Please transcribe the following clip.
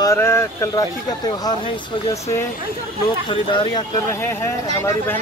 और कल राखी का त्यौहार है, इस वजह से लोग खरीदारियां कर रहे हैं। हमारी बहन।